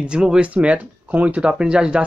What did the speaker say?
Desenvolveu esse método com o intuito apenas de ajudar.